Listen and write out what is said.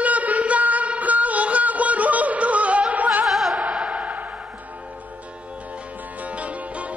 Kavga kuruldum.